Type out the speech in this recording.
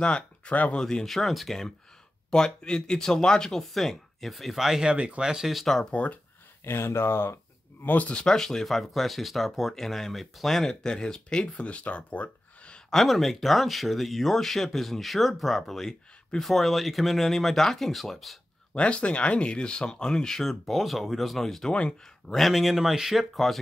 Not Traveler the insurance game, but it's a logical thing. If I have a Class A starport, and most especially if I have a Class A starport and I am a planet that has paid for the starport, I'm going to make darn sure that your ship is insured properly before I let you come into any of my docking slips. Last thing I need is some uninsured bozo who doesn't know what he's doing ramming into my ship, causing